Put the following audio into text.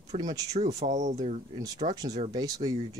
Pretty much true. Follow their instructions there. Basically, you're